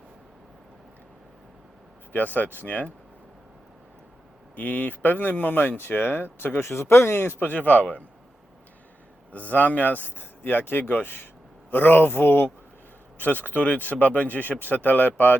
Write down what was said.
W Piasecznie. I w pewnym momencie, czego się zupełnie nie spodziewałem, zamiast jakiegoś rowu, przez który trzeba będzie się przetelepać,